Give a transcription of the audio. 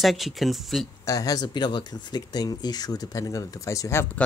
Actually has a bit of a conflicting issue depending on the device you have, because